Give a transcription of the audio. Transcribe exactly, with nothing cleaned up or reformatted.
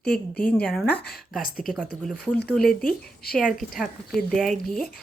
দিন জানো না গাছ থেকে কতগুলো ফুল তুলে দিই, সে আর কি ঠাকুরকে দেয় গিয়ে।